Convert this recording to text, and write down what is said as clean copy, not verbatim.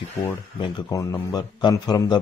Code, bank account number, confirm the.